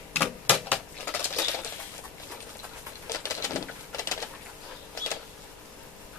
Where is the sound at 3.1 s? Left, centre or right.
Left.